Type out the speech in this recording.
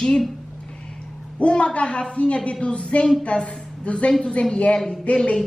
Uma garrafinha de 200 ml de leite.